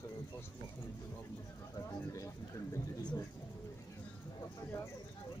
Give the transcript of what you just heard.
Posten noch. Helfen können, denke ich. Ne?